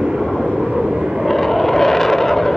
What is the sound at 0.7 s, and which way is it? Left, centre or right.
Vehicle, centre.